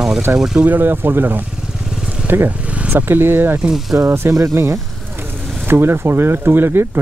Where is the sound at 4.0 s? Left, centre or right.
Right.